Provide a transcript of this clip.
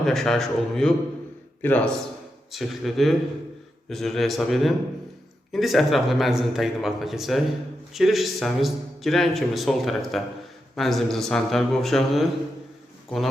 Yaşayış olmayıb. Biraz çirklidir. Üzrlü hesab edin. İndi isə ətraflı mənzilin təqdimatına keçək. Giriş hissəmiz girən kimi sol tərəfdə mənzilimizin sanitar qovşağı, qonaq.